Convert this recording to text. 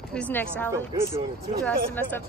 Who's next, Alex? Good doing it too. Who has to mess up?